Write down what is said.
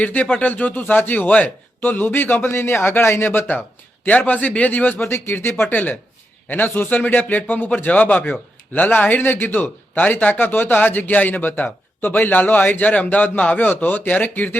કીર્તિ પટેલ, જો તું સાચી હોય તો લુબી કંપનીની આગળ આવીને બતાવ. ત્યાર પછી 2 દિવસ પછી કીર્તિ પટેલે એના social media platform ઉપર જવાબ આપ્યો. લાલા આહિરને કીધું, તારી તાકાત હોય તો આ જગ્યા આવીને બતાવ. તો ભાઈ, લાલો આહિર જ્યારે અમદાવાદમાં આવ્યો હતો ત્યારે કીર્તિ